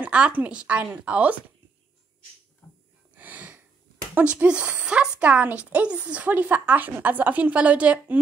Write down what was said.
Dann atme ich ein und aus. Und spüre es fast gar nicht. Ey, das ist voll die Verarschung. Also auf jeden Fall, Leute,